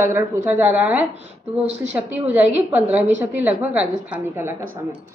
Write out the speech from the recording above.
जागरण पूछा जा रहा है तो वो उसकी शती हो जाएगी 15वीं शती लगभग राजस्थानी कला का समय।